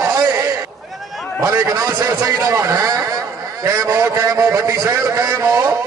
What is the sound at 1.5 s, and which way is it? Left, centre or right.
A man's voice, right.